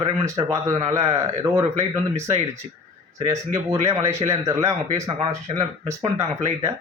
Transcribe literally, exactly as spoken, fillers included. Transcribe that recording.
Prime minister பார்த்ததுனால ஏதோ ஒரு ஃப்ளைட் வந்து மிஸ் ஆயிடுச்சு, சரியா? சிங்கப்பூர்லேயே மலேசியாலேன்னு தெரில, அவங்க பேசின கான்வர்சேஷனில் மிஸ் பண்ணிட்டாங்க ஃப்ளைட்டை.